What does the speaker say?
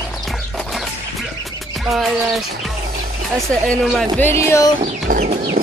Alright guys, that's the end of my video.